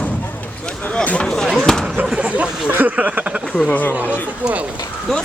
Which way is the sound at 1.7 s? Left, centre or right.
Centre.